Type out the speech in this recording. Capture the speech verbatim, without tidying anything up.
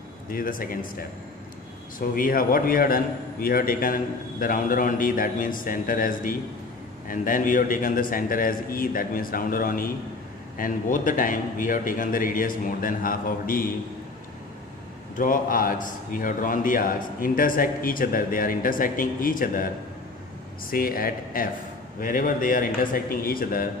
This is the second step. So we have what we have done, we have taken the rounder on D, that means center as D, and then we have taken the center as E, that means rounder on E, and both the time we have taken the radius more than half of D. Draw arcs, we have drawn the arcs, intersect each other, they are intersecting each other, say at F, wherever they are intersecting each other.